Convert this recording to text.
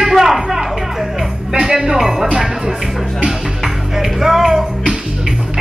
From? Let them know what time it is. Hello.